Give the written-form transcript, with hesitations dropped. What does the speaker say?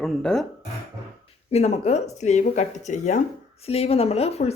ഉണ്ട്. ഇനി നമുക്ക് സ്ലീവ് കട്ട് ചെയ്യാം. സ്ലീവ് നമ്മൾ ഫുൾ